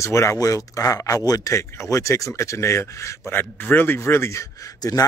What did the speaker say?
Is what I would take. I would take some Echinacea, but I really, really did not.